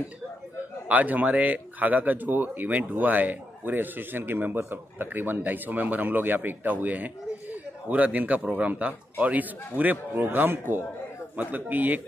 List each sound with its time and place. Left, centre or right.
0.8 s speech: right